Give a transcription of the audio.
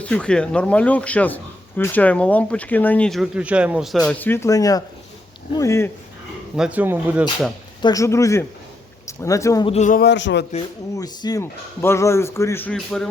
Костюхи нормальок. Зараз включаємо лампочки на ніч, виключаємо все освітлення. Ну і на цьому буде все. Так що, друзі, на цьому буду завершувати. Усім бажаю скорішої перемоги.